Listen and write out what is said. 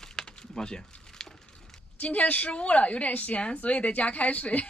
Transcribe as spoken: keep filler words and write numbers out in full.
不咸。今天失误了，有点咸，所以得加开水。